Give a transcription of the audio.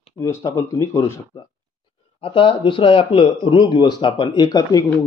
व्यवस्थापन तुम्ही करू शकता. आता दुसरं आहे आपलं रोग व्यवस्थापन, एकात्मिक रोग.